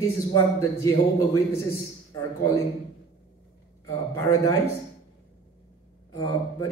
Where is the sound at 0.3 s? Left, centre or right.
Centre.